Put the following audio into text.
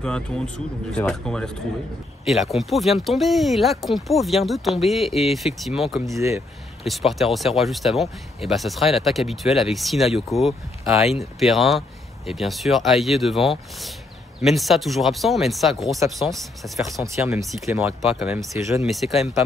Peu un ton en dessous, donc j'espère qu'on va les retrouver. Et la compo vient de tomber, la compo vient de tomber, et effectivement, comme disaient les supporters auxerrois juste avant, et ben ça sera une attaque habituelle avec Sinayoko, Hein, Perrin et bien sûr Aye devant. Mensa toujours absent, Mensa grosse absence, ça se fait ressentir même si Clément Akpa quand même c'est jeune, mais c'est quand même pas